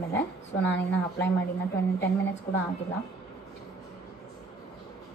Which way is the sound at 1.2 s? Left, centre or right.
Left.